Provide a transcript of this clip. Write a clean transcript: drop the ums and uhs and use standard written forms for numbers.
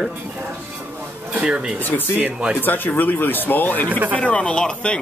Fear me. As you can see, it's actually really, really small, and you can fit it on a lot of things.